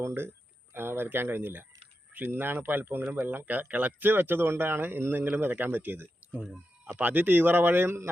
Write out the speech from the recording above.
കൊണ്ട് വിതയ്ക്കാൻ കഴിഞ്ഞില്ല. പക്ഷെ ഇന്നാണ് ഇപ്പോൾ അല്പമെങ്കിലും വെള്ളം കിളച്ച് വെച്ചത് കൊണ്ടാണ് ഇന്നെങ്കിലും വിതയ്ക്കാൻ പറ്റിയത്. അപ്പോൾ അതിതീവ്ര മഴയും.